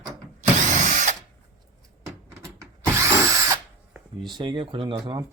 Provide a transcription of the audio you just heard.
이 세 개 고정 나사만.